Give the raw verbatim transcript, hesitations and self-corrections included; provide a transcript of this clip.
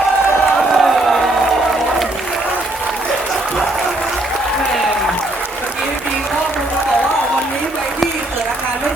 แหม่ เมื่อกี้มีข้อมูลมาบอกว่าวันนี้ไปที่เกิดอาการไม่